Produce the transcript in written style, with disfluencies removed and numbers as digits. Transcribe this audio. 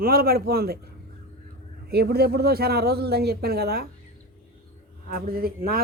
మూలపడిపోయింది. ఎప్పుడుదో చాలా రోజులు అని చెప్పాను కదా. అప్పుడు ఇది నా.